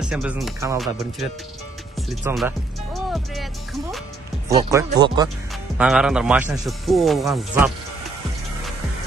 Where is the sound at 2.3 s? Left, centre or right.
Centre.